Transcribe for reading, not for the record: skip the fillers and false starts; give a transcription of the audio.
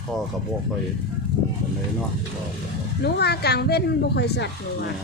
พ่อก็บ่ค่อยปานใดเนาะพ่อก็บ่ หนูว่ากลางเว้นมันบ่ค่อยสัตว์หนูว่า